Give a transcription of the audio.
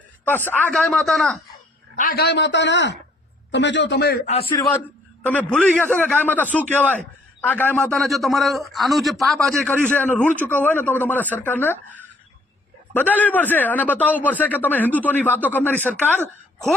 તો આ ગાય માતાના તમે જો તમે આશીર્વાદ, તમે ભૂલી ગયા છો કે ગાય માતા શું કહેવાય. આ ગાય માતાના જો તમારે આનું જે પાપ આજે કર્યું છે એનું ઋણ ચૂકવવું હોય ને, તો તમારે સરકારને બદલવી પડશે અને બતાવવું પડશે કે તમે હિન્દુત્વની વાતો કરનારી સરકાર.